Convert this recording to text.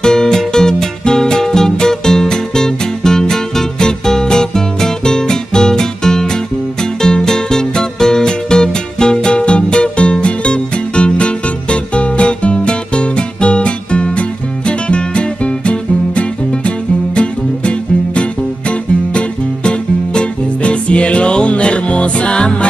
Desde el cielo una hermosa.